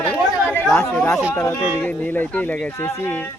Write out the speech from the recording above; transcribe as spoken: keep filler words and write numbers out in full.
రాసి రాసిన తర్వాత ఇది నీళ్ళైతే ఇలాగ చేసి.